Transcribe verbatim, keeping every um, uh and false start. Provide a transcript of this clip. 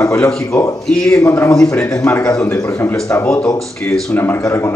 Farmacológico y encontramos diferentes marcas donde, por ejemplo, está Botox, que es una marca reconocida.